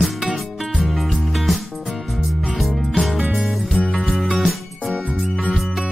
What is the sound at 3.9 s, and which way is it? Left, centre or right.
Music, centre.